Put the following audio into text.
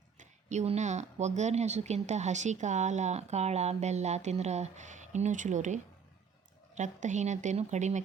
ಇವನ್ನ ಒಗ್ಗರಣೆ ಹಸುಕ್ಕಿಂತ ಹಸಿ ಕಾಳು ಬೆಲ್ಲ ತಿಂದ್ರೆ ಇನ್ನೂ ಚಲೋ ರೀ. ರಕ್ತಹೀನತೆಯೂ ಕಡಿಮೆ.